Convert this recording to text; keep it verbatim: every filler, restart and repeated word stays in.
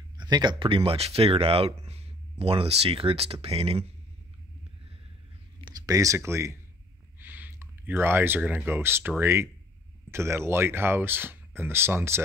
I think I pretty much figured out one of the secrets to painting. It's basically your eyes are gonna go straight to that lighthouse and the sunset.